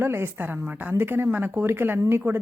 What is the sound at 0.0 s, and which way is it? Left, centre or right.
Speech, right.